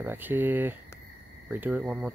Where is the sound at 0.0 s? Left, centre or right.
Centre.